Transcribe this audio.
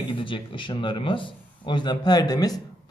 Gidecek ışınlarımız. O yüzden perdemiz.